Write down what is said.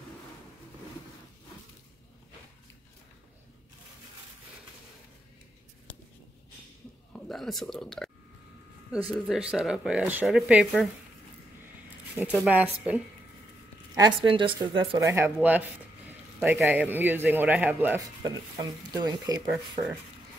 Hold on, it's a little dark. This is their setup. I got shredded paper and some aspen. Aspen just because that's what I have left. Like, I am using what I have left, but I'm doing paper for